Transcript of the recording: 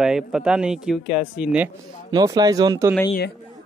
है, पता नहीं क्यों, क्या सीन है। No fly zone तो नहीं है।